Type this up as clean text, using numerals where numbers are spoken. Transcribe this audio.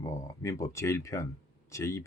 뭐 민법 제1편, 제2편.